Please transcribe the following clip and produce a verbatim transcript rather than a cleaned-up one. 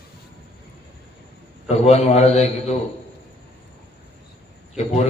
ભગવાન મહારાજે કીધું કે પૂર્વ.